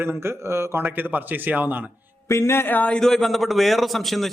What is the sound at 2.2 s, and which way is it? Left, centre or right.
Speech, left.